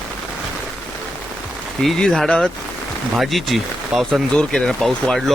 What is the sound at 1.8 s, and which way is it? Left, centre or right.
Speech, centre.